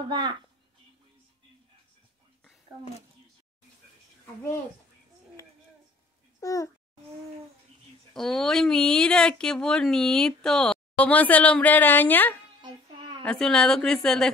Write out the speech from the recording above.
Va. ¿Cómo? A ver. Uy, mira, qué bonito. ¿Cómo es el hombre araña? Hace un lado, Cristel.